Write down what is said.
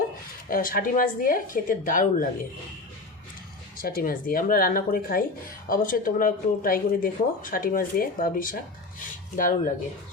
ষাটি মাছ দিয়ে খেতে দারুণ লাগে। ষাটি মাছ দিয়ে আমরা রান্না করে খাই। অবশ্যই তোমরা একটু ট্রাই করে দেখো, ষাটি মাছ দিয়ে বাবরি শাক দারুণ লাগে।